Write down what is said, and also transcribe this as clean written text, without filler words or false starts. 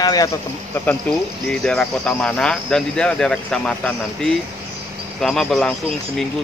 Area tertentu di daerah Kota Mana dan di daerah-daerah kecamatan nanti selama berlangsung seminggu.